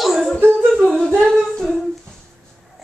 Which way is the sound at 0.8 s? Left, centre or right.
Centre.